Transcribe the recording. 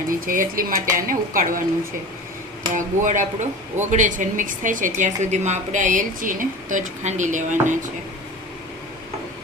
છે, એટલી માટે આને ઉકાળવાનું છે. તો આ ગોળ આપણો ઓગળે છે, મિક્સ થાય છે ત્યાં સુધીમાં આપણે આ એલચીને તજ ખાંડી લેવાના છે.